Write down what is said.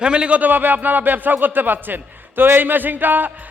ফ্যামিলিগতভাবে আপনারা ব্যবসাও করতে পারছেন। তো এই মেশিনটা